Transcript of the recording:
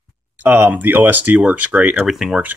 The OSD works great. Everything works